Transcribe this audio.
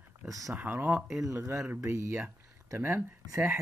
الصحراء الغربية. تمام. ساحل.